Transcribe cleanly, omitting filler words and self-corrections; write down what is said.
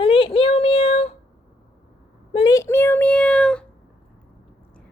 มะลิเมียวเมียว มะลิเมียวเมียว。